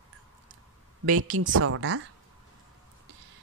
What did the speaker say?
Baking soda.